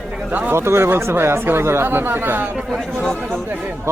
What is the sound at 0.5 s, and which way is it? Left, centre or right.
Speech, right.